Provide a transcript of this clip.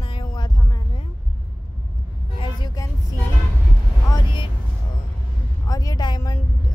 बनाया हुआ था मैंने, as you can see. और ये डायमंड।